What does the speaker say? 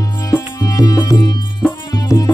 (no speech)